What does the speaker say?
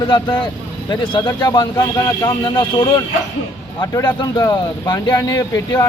जात आहे, तरी सदरच्या बांधकाम कामधंदा सोडून आठवड्यातून भांडी आणि पेटी.